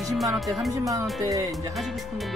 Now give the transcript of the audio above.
20만원대, 30만원대 이제 하시고 싶은 분들.